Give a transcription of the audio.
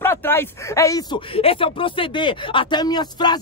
Pra trás. É isso, esse é o proceder. Até minhas frases.